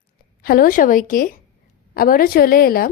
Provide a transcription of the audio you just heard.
Hello সবাইকে, আবারও চলে এলাম।